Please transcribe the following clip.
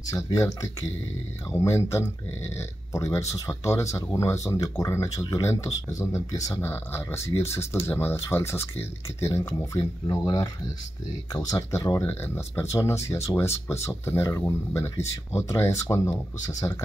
Se advierte que aumentan por diversos factores. Alguno es donde ocurren hechos violentos, es donde empiezan a recibirse estas llamadas falsas que tienen como fin lograr causar terror en las personas y a su vez pues obtener algún beneficio. Otra es cuando pues se acercan